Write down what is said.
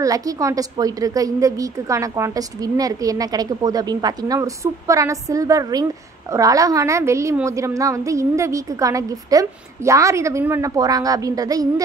Lucky contest போயிட்டு இருக்கு. இந்த வீக்குக்கான கான்டெஸ்ட் வின்னருக்கு என்ன கிடைக்க போகுது அப்படின்னு பார்த்தீங்கன்னா, ஒரு சூப்பரான சில்வர் ரிங், ஒரு அழகான வெள்ளி மோதிரம் தான் வந்து இந்த வீக்குக்கான கிஃப்ட்டு. யார் இதை வின் பண்ண போகிறாங்க அப்படின்றத இந்த